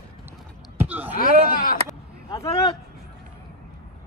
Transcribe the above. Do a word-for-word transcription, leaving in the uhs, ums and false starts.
Nazorat.